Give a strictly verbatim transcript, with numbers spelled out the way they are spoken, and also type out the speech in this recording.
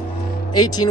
eighteen.